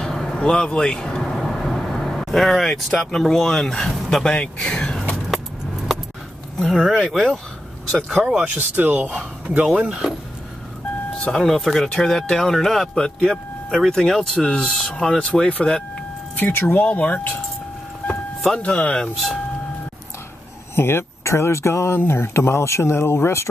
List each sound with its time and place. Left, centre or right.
0.0 s vehicle: centre
0.4 s speech: centre
7.0 s speech: centre
8.2 s speech: centre
8.5 s speech: right
9.8 s speech: centre
11.3 s speech: centre
16.3 s speech: left
16.8 s speech: left
18.6 s speech: left
20.7 s speech: left